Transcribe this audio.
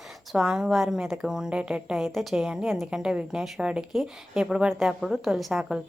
స్వామివారి మీదకి ఉండేటట్టు అయితే చేయండి. ఎందుకంటే విఘ్నేశ్వరుడికి ఎప్పుడు పడితే అప్పుడు తులసాకులతో.